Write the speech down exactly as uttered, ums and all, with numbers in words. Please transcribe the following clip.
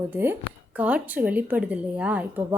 போது காற்று வெளிப்படுது இல்லையா? இப்போ.